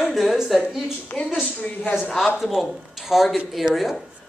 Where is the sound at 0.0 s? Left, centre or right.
Centre.